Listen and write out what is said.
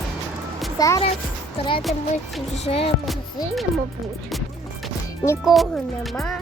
Зараз встретимось вже в магазині, мабуть. Нікого нема.